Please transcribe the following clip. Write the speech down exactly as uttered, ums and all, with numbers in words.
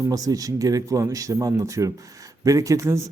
için gerekli olan işlemi anlatıyorum. Bereketiniz.